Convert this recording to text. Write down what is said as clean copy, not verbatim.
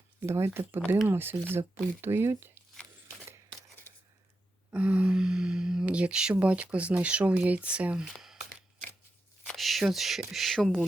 Давайте подивимось, ось запитують. Якщо батько знайшов яйце, що буде?